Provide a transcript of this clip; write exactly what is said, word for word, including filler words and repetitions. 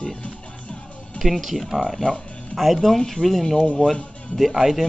Pinky Eye. Now, I don't really know what the item.